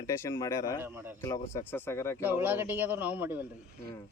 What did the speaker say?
Plantation ಮಾಡ್ಯಾರ. ಮಾಡ್ಯಾರ. ಕೆಲವೊಬ್ರು ಸಕ್ಸಸ್ ಆಗ್ಯಾರ. ಇಲ್ಲ, ಉಳ್ಳಾಗಡ್ಡಿಗೆ ಆದ್ರೂ ನಾವು ಮಾಡಿವಲ್ರಿ.